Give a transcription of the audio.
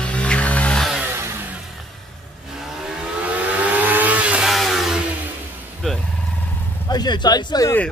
Aí, gente, é isso aí.